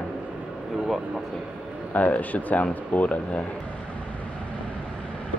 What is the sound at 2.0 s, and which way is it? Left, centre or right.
Speech, left.